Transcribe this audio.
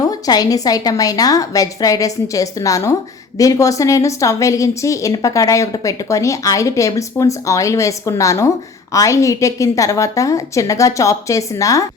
Chinese item అయిన veg fried రైస్ని చేస్తున్నాను. దీనికోసం నేను స్టవ్ వెలిగించి ఇనుప కడాయి ఒకటి పెట్టుకొని 5 టేబుల్ స్పూన్స్ ఆయిల్ వేసుకున్నాను. ఆయిల్ హీట్ ఎక్కిన తర్వాత చిన్నగా చాప్ చేసిన